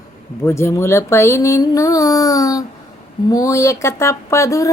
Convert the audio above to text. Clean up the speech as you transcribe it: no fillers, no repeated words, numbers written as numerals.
భుజములపై నిన్ను మోయక తప్పదురా.